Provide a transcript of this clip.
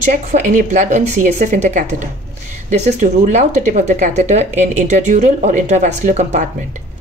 Check for any blood and CSF in the catheter. This is to rule out the tip of the catheter in intradural or intravascular compartment.